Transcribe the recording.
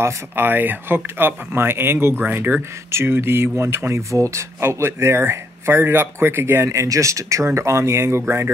I hooked up my angle grinder to the 120 volt outlet there, fired it up quick again, and just turned on the angle grinder.